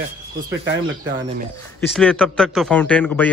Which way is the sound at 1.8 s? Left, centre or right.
Centre.